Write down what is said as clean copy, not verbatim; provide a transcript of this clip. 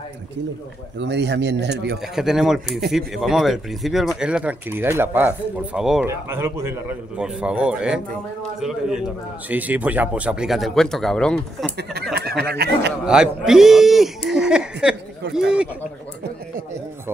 Tranquilo. Luego me dije a mí el nervio. Es que tenemos el principio, vamos a ver, el principio es la tranquilidad y la paz, por favor. Además se lo puse en la radio el otro día. Por favor, ¿eh? Eso es lo que vi en la radio. Sí, pues ya, pues aplícate el cuento, cabrón. ¡Ay, pi!